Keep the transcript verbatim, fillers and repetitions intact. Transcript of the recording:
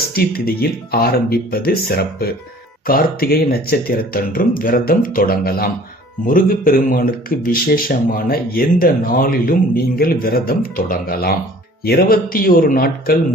சஷ்டி திதியில் ஆரம்பிப்பது சிறப்பு. கார்த்திகை நட்சத்திரத்தன்றும் விரதம் தொடங்கலாம். முருகப்பெருமானுக்கு விசேஷமான எந்த நாளிலும் நீங்கள் விரதம் தொடங்கலாம். இருபத்தி ஓரு நாட்கள்.